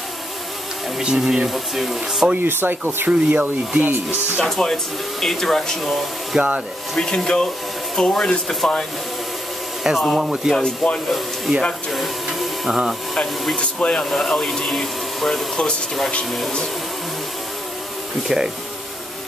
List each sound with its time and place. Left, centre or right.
1.0 s speech: centre
2.3 s speech: right
3.1 s speech: right
4.6 s speech: centre
6.3 s speech: centre
7.2 s speech: centre
9.8 s speech: centre
10.5 s speech: centre
11.1 s speech: centre
12.3 s printer: centre
13.6 s speech: left
14.1 s speech: centre
18.3 s speech: centre